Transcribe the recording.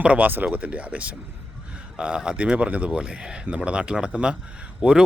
പ്രവാസ ലോകത്തിന്റെ ആവേശം. ആദ്യമേ പറഞ്ഞതുപോലെ നമ്മുടെ നാട്ടിൽ നടക്കുന്ന ഓരോ